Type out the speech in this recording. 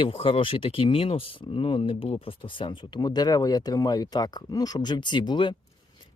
Хороший такий мінус, ну, не було просто сенсу. Тому дерева я тримаю так, ну, щоб живці були.